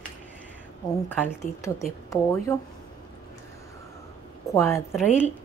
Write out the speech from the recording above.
Un caldito de pollo, cuadril.